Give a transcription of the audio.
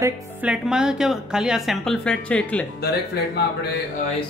દરેક ફ્લેટમાં કે ખાલી આ સેમ્પલ ફ્લેટ છે એટલે? દરેક ફ્લેટમાં આપણે.